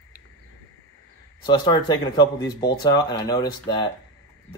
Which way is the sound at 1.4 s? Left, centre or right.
Centre.